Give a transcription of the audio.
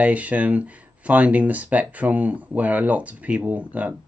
Finding the spectrum where a lot of people